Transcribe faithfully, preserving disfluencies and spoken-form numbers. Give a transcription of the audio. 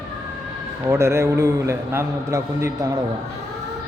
ஓடரே உழுவுல நான் முதலாக குந்திட்டு தான் கிடக்கும்.